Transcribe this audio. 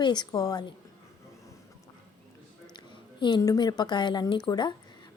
వేసుకోవాలి. ఈ ఎండుమిరపకాయలన్నీ కూడా.